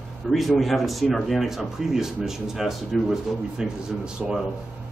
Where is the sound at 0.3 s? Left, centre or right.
Centre.